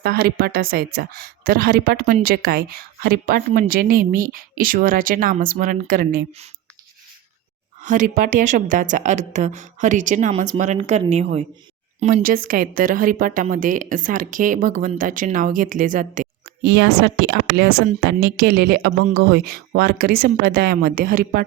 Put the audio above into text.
हरिपाठ असायचा. तर हरिपाठ म्हणजे काय? हरिपाठ म्हणजे नेहमी ईश्वराचे नामस्मरण करणे. हरिपाठ या शब्दाचा अर्थ हरीचे नामस्मरण करणे होय. म्हणजेच काय, तर हरिपाठामध्ये सारखे भगवंताचे नाव घेतले जाते. यासाठी आपल्या संतांनी केलेले अभंग होय. वारकरी संप्रदायामध्ये हरिपाठ.